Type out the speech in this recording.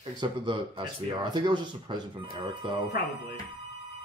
Except for the SVR. I think that was just a present from Eric, though. Probably.